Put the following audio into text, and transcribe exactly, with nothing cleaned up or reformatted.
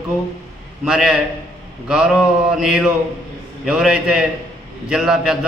మరి గౌరవనీయులు ఎవరైతే జిల్లా పెద్ద.